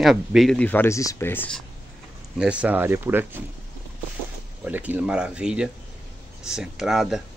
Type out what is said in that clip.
Abelha de várias espécies nessa área por aqui. Olha que maravilha, centrada.